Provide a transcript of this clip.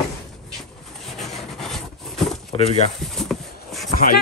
What do we got?